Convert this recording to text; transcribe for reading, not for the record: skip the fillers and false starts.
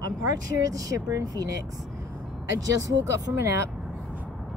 I'm parked here at the shipper in Phoenix. I just woke up from a nap.